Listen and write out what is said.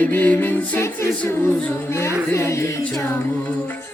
Evimin setresi uzun, eteği çamur.